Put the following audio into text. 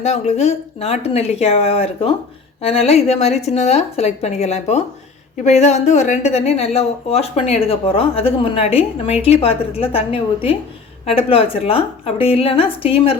உங்களுக்கு நாட்டு நெல்லிக்காவாக இருக்கும். அதனால் இதே மாதிரி சின்னதாக செலக்ட் பண்ணிக்கலாம். இப்போ இதை வந்து ஒரு 2 தண்ணி நல்லா வாஷ் பண்ணி எடுக்க போகிறோம். அதுக்கு முன்னாடி நம்ம இட்லி பாத்திரத்தில் தண்ணி ஊற்றி அடுப்பில் வச்சிடலாம். அப்படி இல்லைன்னா ஸ்டீமர்.